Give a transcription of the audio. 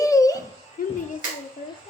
Video চালু করো।